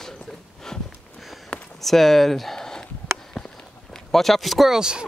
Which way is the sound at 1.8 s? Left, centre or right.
Centre.